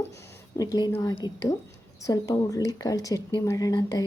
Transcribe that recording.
ಇಡ್ಲಿನೂ ಆಗಿತ್ತು. ಸ್ವಲ್ಪ ಹುರುಳಿಕಾಳು ಚಟ್ನಿ ಮಾಡೋಣ ಅಂತ.